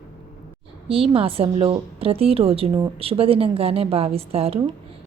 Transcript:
ఈ మాసంలో ప్రతిరోజును శుభదినంగానే భావిస్తారు.